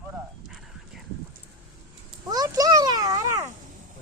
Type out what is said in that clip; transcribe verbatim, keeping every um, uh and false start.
வீட்லயே வரேன்.